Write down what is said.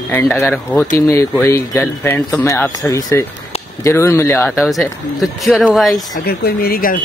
And अगर होती मेरी कोई गर्लफ्रेंड तो मैं आप सभी से जरूर मिले आता उसे। तो चलो गाइस, अगर कोई मेरी गर्लफ्रेंड।